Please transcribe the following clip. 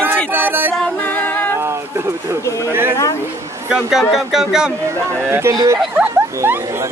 Betul. Come, come, come, come, come. You can do it.